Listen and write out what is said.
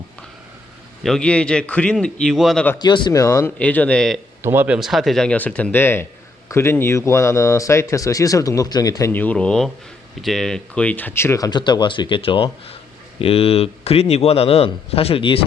여기에 이제 그린 이구아나가 끼었으면 예전에 도마뱀 4대장이었을 텐데, 그린 이구아나는 사이테스 시설 등록종이 된 이후로 이제 거의 자취를 감췄다고 할 수 있겠죠. 그 그린 이구아나는 사실 이 세